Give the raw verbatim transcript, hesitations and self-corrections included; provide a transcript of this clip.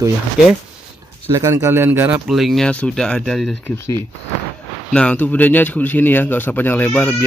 Ya. Oke, silahkan kalian garap, linknya sudah ada di deskripsi. Nah, untuk videonya cukup di sini ya, nggak usah panjang lebar.